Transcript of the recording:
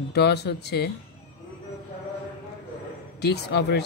DOS হচ্ছে disk operating.